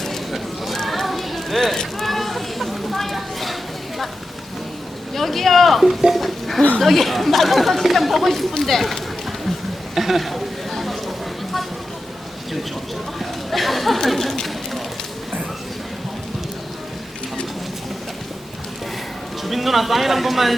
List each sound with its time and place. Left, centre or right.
0.3 s a sound: centre
5.1 s speech: centre
6.7 s speech: centre
9.9 s a sound: centre
13.1 s chatter: centre
19.5 s speech: centre